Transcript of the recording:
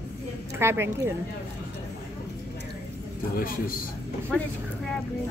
Crab rangoon. Delicious. What is crab rangoon?